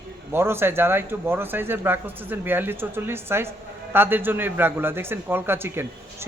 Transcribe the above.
বড় সাইজ, যারা একটু বড় সাইজের ব্রা খুঁজতেছেন 42-44 সাইজ, তাদের জন্য এই ব্রাগুলা দেখছেন কলকা চিকেন।